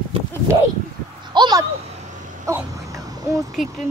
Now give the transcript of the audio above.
Yay! Oh my god, almost kicked in.